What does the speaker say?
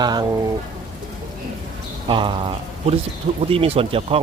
าง ผู้ที่มีส่วนเกี่ยวข้อง